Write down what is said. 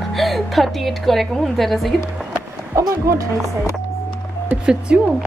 38 गरेको पनि हुँदो रहेछ कि। Oh my God. It fits you.